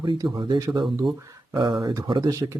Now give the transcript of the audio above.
ರೀತಿ ಹೊರದೇಶದ ಒಂದು ಇದು ಹೊರದೇಶಕ್ಕೆ.